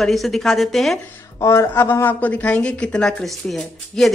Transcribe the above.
करीब से दिखा देते हैं और अब हम आपको दिखाएंगे कितना क्रिस्पी है। ये।